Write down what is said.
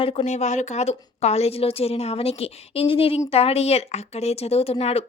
మాట్లాడుకునేవారు కాదు. కాలేజీలో చేరిన అవనికి engineering third year అక్కడే చదువుతున్నాడు.